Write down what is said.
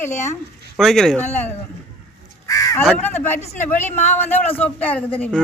இல்லையா? உடைக்கலையோ? நல்லா இருக்கும். அதை விட அந்த பட்டிசின வெளி மாவு வந்து அவ்வளோ சாஃப்டாக இருக்குது தெரியுமா?